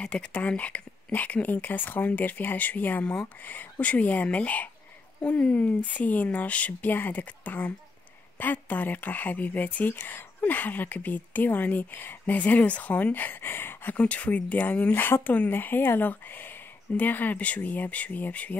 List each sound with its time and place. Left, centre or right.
0.0 s speech: left
13.9 s speech: left
15.5 s speech: left